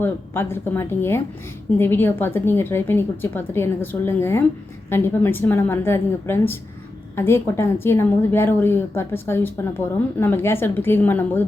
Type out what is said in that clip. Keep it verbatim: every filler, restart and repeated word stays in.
பார்த்துருக்க மாட்டீங்க. இந்த வீடியோவை பார்த்துட்டு நீங்கள் ட்ரை பண்ணி குடிச்சு பார்த்துட்டு எனக்கு சொல்லுங்கள். கண்டிப்பாக மென்ஷன் பண்ண மறந்துடாதீங்க ஃப்ரெண்ட்ஸ். அதே கொட்டாங்குச்சியை நம்ம வந்து வேறு ஒரு பர்பஸ்க்காக யூஸ் பண்ண போகிறோம். நம்ம கேஸ் அடுப்பு க்ளீன் பண்ணும்போது.